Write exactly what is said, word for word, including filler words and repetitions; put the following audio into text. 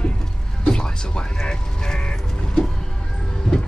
Flies away.